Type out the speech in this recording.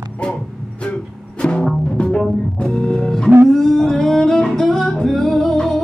1, 2.